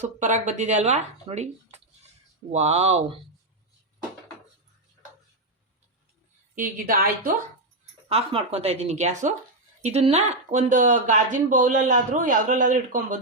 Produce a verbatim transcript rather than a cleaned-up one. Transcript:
ಸೂಪರಾಗಿ ಬಂದಿದೆ ಅಲ್ವಾ ನೋಡಿ. ವಾವ್, ಈಗ ಇದು ಆಯಿತು. ಆಫ್ ಮಾಡ್ಕೊತಾ ಇದ್ದೀನಿ ಗ್ಯಾಸು. ಇದನ್ನ ಒಂದು ಗಾಜಿನ ಬೌಲಲ್ಲಾದರೂ ಯಾವ್ದ್ರಲ್ಲಾದ್ರೂ ಇಟ್ಕೊಬೋದು.